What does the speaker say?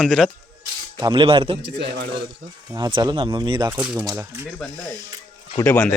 मंदिरात थांबले बाहेर तर. हां, चला ना मग, मी दाखवतो तुम्हाला. मंदिर बंद आहे. कुठे बंद आहे?